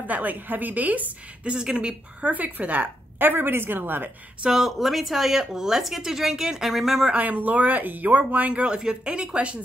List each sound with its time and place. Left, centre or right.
0.0 s a woman's voice: right
1.4 s speech: right
2.3 s speech: right
3.2 s a woman's voice: right
4.5 s speech: centre
7.2 s speech: right
8.6 s speech: right